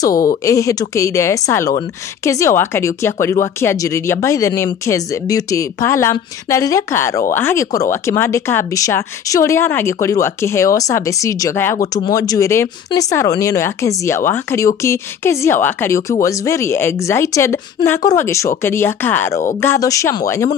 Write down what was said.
Ĩhĩtũkĩire salon Kezia wa Kariũki akorirwo akĩanjĩrĩria by the name Kez Beauty Parlor. Na rĩrĩa Karo agĩkorwo akĩmandĩka mbica cia ũrĩa aragĩkorirwo akĩheo service njega ya gũtumwo njuĩrĩ nĩ salon ĩno ya Kezia wa Kariũki, Kezia wa Kariũki was very excited na akorwo agĩcokeria Karo ngatho cia mwanya mũno.